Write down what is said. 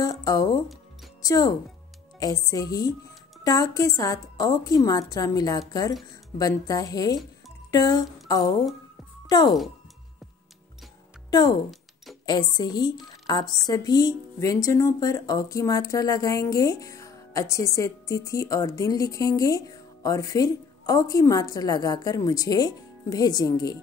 औ चौ। ऐसे ही टा के साथ औ की मात्रा मिलाकर बनता है ट औ टौ, टौ। ऐसे ही आप सभी व्यंजनों पर औ की मात्रा लगाएंगे, अच्छे से तिथि और दिन लिखेंगे और फिर औ की मात्रा लगाकर मुझे भेजेंगे।